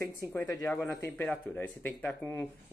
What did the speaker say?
150 de água na temperatura. Aí você tem que estar com